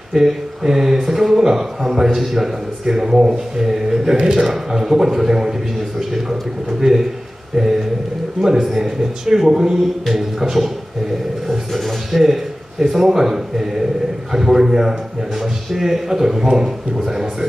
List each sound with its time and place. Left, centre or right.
0.1 s a man's voice: centre
4.2 s a man's voice: right; by 10.7 s centre
11.7 s music: centre
12.8 s a man's voice: centre